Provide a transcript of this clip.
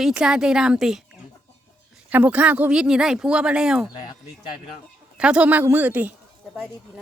อิจฉาใจดำติ คันบ่ค่าโควิดนี่ได้ผัวบ่แล้ว แล้วก็ดีใจพี่น้อง เขาโทรมาคุมื้อติ สบายดีพี่น้